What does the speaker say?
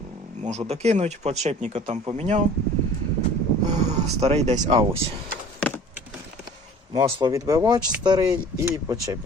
Можу докинути, подшипника там поміняв. Старий десь, а ось. Масловідбивач старий і подшипник.